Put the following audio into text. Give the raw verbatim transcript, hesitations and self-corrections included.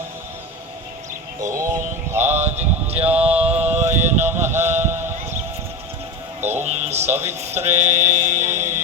ॐ आदित्याय नमः। ॐ सवित्रे।